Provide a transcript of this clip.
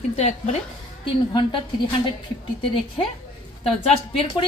কিন্তু একবারে 3 ঘন্টা 350-তে রেখে তারপর জাস্ট বের করে।